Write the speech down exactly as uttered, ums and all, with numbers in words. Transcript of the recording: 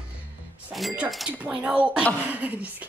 Cybertruck two point oh. Just kidding.